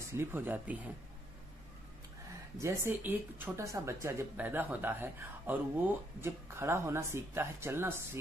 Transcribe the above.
Slip हो जाती हैं। जैसे एक छोटा सा बच्चा जब पैदा होता है और वो जब खड़ा होना सीखता है, चलना।